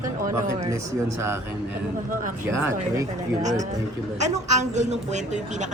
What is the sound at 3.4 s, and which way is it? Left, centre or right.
Speech, centre.